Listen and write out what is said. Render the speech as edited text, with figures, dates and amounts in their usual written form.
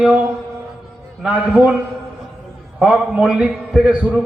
নাজমুল হক মল্লিক থেকে শুরু।